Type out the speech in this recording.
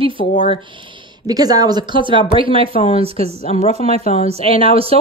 Before, because I was a klutz about breaking my phones because I'm rough on my phones, and I was so